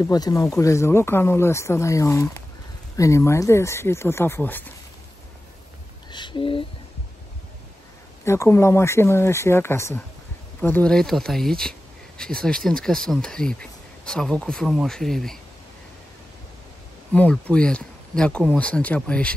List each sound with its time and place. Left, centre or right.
0.0 s speech: centre
6.1 s a sound: centre
8.3 s speech: centre
17.1 s speech: centre